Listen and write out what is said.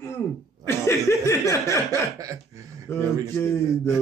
Yeah, we can skip that.